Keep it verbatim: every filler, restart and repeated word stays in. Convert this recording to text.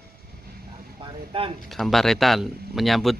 Kamparetan. Kamparetan menyambut.